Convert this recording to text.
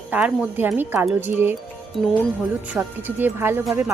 তার মধ্যে আমি কালো জিরে, নুন, হলুদ সব কিছু দিয়ে ভালোভাবে।